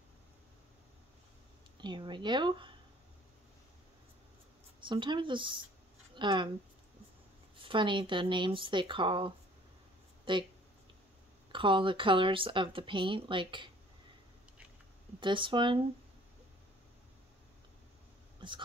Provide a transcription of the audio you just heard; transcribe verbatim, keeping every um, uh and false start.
Here we go. Sometimes it's um, funny the names they call they call the colors of the paint. Like this one is